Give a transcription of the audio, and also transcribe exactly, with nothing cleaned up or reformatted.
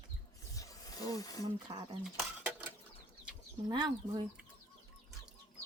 โอ้ยมันขาดอัน มึงน่าวเลย